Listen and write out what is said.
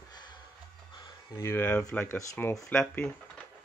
You have like a small flappy.